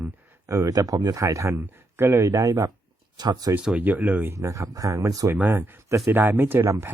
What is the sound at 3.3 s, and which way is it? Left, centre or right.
Speech, right.